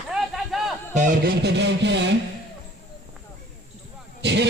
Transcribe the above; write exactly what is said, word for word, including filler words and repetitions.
और गेंद को ड्राइव किया है। छह।